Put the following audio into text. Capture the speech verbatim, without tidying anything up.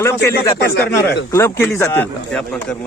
Club केली जातील करणार आहे. क्लब केली जातील का? त्या प्रकरणात.